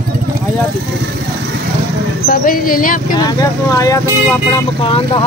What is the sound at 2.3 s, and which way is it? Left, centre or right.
Speech, left.